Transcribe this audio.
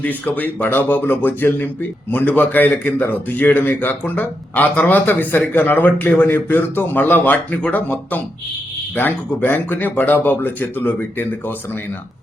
తీసుకుపోయి బడాబాబుల బొజ్జలు నింపి మొండి బకాయిల కింద రద్దు చేయడమే కాకుండా ఆ తర్వాత అవి సరిగ్గా నడవట్లేవనే పేరుతో మళ్ళా వాటిని కూడా మొత్తం బ్యాంకుకు బ్యాంకునే బడాబాబుల చేతుల్లో పెట్టేందుకు అవసరమైన.